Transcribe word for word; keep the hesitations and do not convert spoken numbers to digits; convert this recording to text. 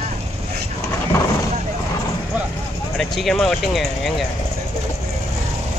அட சீக்கிரமாக வெட்டுங்க ஏங்க.